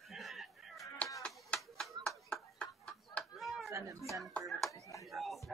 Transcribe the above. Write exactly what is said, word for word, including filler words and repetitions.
Send him, send for.